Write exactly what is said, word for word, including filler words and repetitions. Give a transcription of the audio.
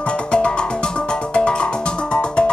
(no speech)